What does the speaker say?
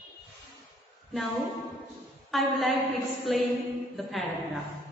Now, I would like to explain the paragraph.